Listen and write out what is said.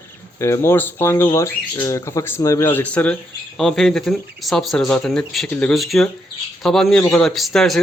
Mor spangle var. Kafa kısımları birazcık sarı. Ama Painted'in sapsarı zaten net bir şekilde gözüküyor. Taban niye bu kadar pis derseniz.